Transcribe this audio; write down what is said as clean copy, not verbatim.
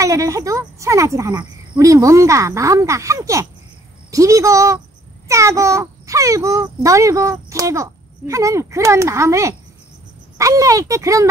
빨래를 해도 시원하지가 않아. 우리 몸과 마음과 함께 비비고 짜고 털고 널고 개고 하는 그런 마음을 빨래할 때 그런.